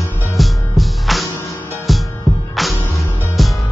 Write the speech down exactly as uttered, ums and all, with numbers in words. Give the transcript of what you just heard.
(no speech)